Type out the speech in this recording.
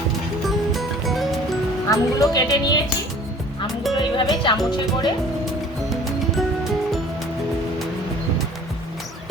আমগুলো কেটে নিয়েছি। আমগুলো এইভাবে চামচে করে।